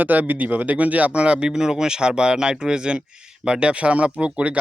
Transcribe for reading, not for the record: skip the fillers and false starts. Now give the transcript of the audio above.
তারা বৃদ্ধি পাবে। দেখবেন যে আপনারা বিভিন্ন রকমের সার বা নাইট্রোজেন বা ড্যাপ সার আমরা প্রয়োগ করি।